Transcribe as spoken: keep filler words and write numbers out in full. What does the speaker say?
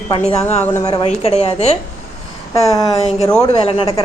பண்ணி தாங்க ஆகணும், வேறு வழி கிடையாது. இங்கே ரோடு வேலை நடக்கிற.